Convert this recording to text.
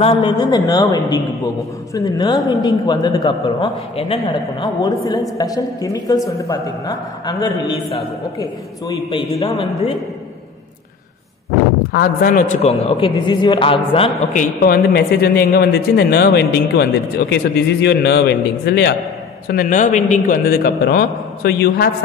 ஆக்சான்லேருந்து இந்த நர்வ் எண்டிங்க்கு போகும். ஸோ இந்த நர்வ் எண்டிங்க்கு வந்ததுக்கப்புறம் என்ன நடக்கும்னா ஒரு சில ஸ்பெஷல் கெமிக்கல்ஸ் வந்து பார்த்திங்கன்னா அங்கே ரிலீஸ் ஆகும். ஓகே, ஸோ இப்போ இதுதான் வந்து ஆக்சான் வச்சுக்கோங்க. Okay, this is your axon. Okay, இப்போ வந்து மெசேஜ் வந்து எங்கே வந்துச்சு? இந்த நர்வ் எண்டிங்க்கு வந்துடுச்சு. Okay, so this is your nerve endings இல்லையா? ஸோ இந்த நர்வ் எண்டிங்க்கு வந்ததுக்கப்புறம் so you have